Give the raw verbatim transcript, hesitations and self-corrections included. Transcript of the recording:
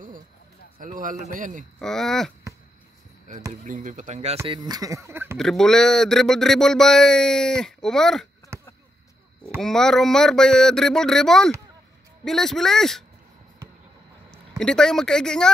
Halo-halo na yan eh. Ah. Uh, dribbling by Batanggasin. Dribble, dribble, dribble by Umar. Umar, Umar by uh, dribble, dribble. Bilis, bilis. Hindi tayo magkaigi niyan.